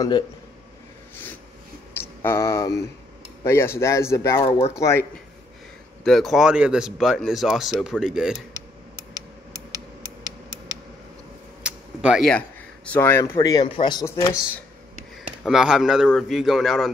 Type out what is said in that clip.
It. But yeah, so that is the Bauer Worklight. The quality of this button is also pretty good. But yeah, so I am pretty impressed with this. I'll have another review going out on